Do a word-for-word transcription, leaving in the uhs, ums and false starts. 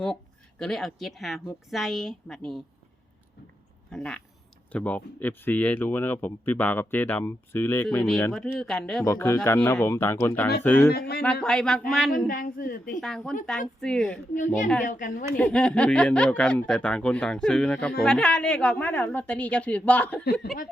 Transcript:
กก็เลยเอาเจ็ดห้าหกใส่บัดนี้ หั่นละ จะบอก FC ให้รู้นะครับผมพี่บ่าวกับเจ๊ดำซื้อเลขไม่เหมือน ซื้อเลขบ่คือกันเด้อ บอกคือกันนะผมต่างคนต่างซื้อ มักไผมักมัน คนต่างซื้อติ ต่างคนต่างซื้อ อยู่เฮียนเดียวกันวะนี่ ซื้อเย็นเดียวกันแต่ต่างคนต่างซื้อนะครับผม มาถ้าเลขออกมาแล้วลอตเตอรี่เจ้าถือบ่ ว่า